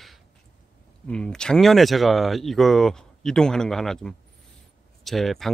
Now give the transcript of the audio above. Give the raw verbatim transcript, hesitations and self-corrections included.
음, 작년에 제가 이거 이동하는 거 하나 좀 제 방.